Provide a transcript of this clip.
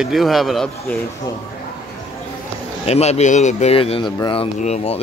They do have it upstairs, so it might be a little bit bigger than the Brownsville Mall.